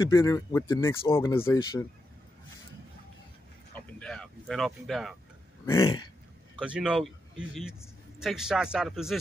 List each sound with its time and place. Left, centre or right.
0.0 s speech: centre
4.0 s speech: centre
5.7 s speech: centre
6.5 s a man's voice: centre